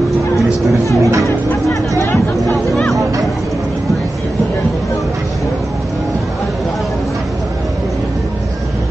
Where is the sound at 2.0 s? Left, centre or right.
Left.